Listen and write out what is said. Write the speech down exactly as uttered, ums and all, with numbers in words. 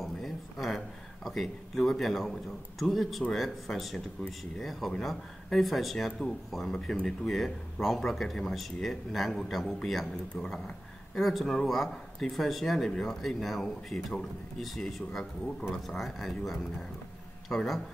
မယ်အဲ okay ဒီလိုပဲပြန်လောက်အောင်ကျွန်တော် do it ဆိုတဲ့ function တခုရှိတယ်ဟုတ်ပြီနော်။အဲ့ဒီ function ကသူ့ကိုခေါ်ရင်မဖြစ်မနေသူ့ရဲ့ round bracket ထဲမှာရှိတဲ့ num ကိုတန်ဖိုးပေးရမယ်လို့ပြောထားတာ။အဲ့တော့ကျွန်တော်တို့ကဒီ function ကနေပြီးတော့အဲ့ num ကိုအဖြေထုတ်လိုက်မယ် echoကို dollar sign num num လို့ဟုတ်ပြီနော်။